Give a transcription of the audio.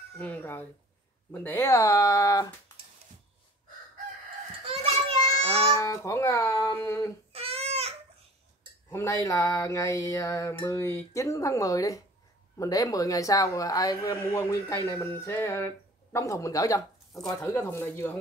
Ừ, rồi mình để khoảng hôm nay là ngày 19 tháng 10 đi, mình để 10 ngày sau ai mua nguyên cây này mình sẽ đóng thùng mình gửi cho. Coi thử cái thùng này vừa không.